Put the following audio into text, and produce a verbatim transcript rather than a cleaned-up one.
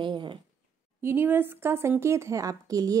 हैं। यूनिवर्स का संकेत है आपके लिए।